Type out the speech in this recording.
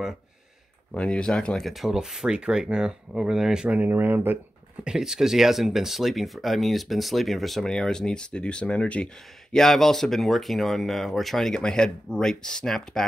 Mind you, he's acting like a total freak right now over there. He's running around, but maybe it's because he hasn't been sleeping for, I mean, he's been sleeping for so many hours, needs to do some energy. Yeah, I've also been working on, or trying to get my head right snapped back.